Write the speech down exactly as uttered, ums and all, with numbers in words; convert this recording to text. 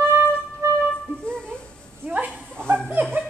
Is it okay? Do you want? I'm good.